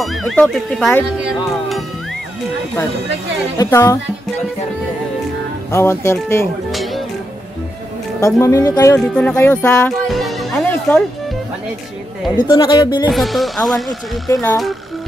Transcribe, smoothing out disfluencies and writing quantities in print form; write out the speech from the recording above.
Ito, 55? 55. Ito? Ah, 130. Pag mamili kayo, dito na kayo sa ano, stall? 1H. Oh, dito na kayo bili sa 1H18 ah.